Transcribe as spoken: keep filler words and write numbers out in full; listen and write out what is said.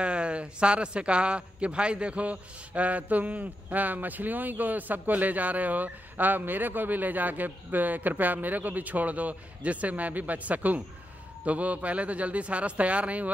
सारस से कहा कि भाई देखो, तुम मछलियों ही को सबको ले जा रहे हो, मेरे को भी ले जाके कृपया मेरे को भी छोड़ दो जिससे मैं भी बच सकूं। तो वो पहले तो जल्दी सारस तैयार नहीं हुआ।